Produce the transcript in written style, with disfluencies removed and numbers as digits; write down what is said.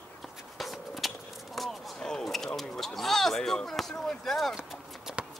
Oh, Tony with the missed layup. Stupid, I should have went down.